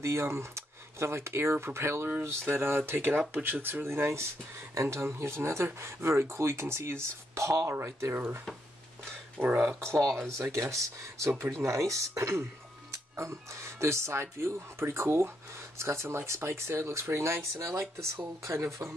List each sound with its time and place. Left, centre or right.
0.0 s speech: right
8.1 s speech: right
9.4 s speech: right
9.8 s speech: right